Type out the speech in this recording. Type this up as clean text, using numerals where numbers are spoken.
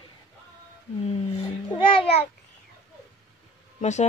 Masa.